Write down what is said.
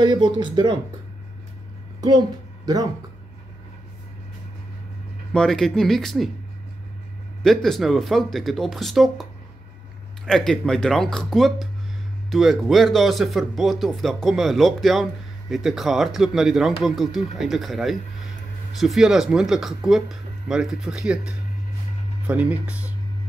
Bottels drank. Klomp drank. Maar ek het nie mix nie. Dit is nou 'n fout. Ek het opgestok. Ek het my drank gekoop. Toe ek hoor daar's 'n verbod of daar kom 'n lockdown, het ek gehardloop na die drankwinkel toe, eintlik gery. Soveel as moontlik gekoop, maar ek het vergeet van die mix.